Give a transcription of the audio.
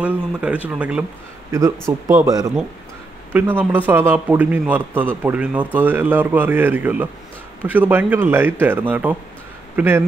നിന്ന് കഴിച്ചിട്ടുണ്ടെങ്കിലും ഇത് സൂപ്പർബായിരുന്നു. പിന്നെ നമ്മുടെ സാധാ പൊടിമീൻ വറുത്തത് എല്ലാവർക്കും അറിയാമായിരിക്കുമല്ലോ. പക്ഷേ ഇത് ഭയങ്കര ലൈറ്റായിരുന്നു കേട്ടോ. പിന്നെ.